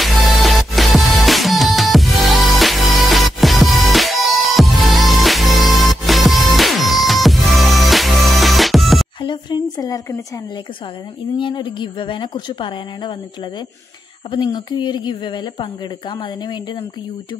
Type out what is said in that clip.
Hello friends, എല്ലാവർക്കും എന്റെ ചാനലിലേക്ക് സ്വാഗതം. ഇന്ന് ഞാൻ ഒരു ഗിവ് അവേനെ കുറിച്ച് പറയാനാണ് വന്നിട്ടുള്ളത്. അപ്പോൾ നിങ്ങൾക്ക് ഈ ഒരു ഗിവ് അവേയിൽ പങ്കെടുക്കാം. അതിനുവേണ്ടി നമുക്ക് യൂട്യൂബ്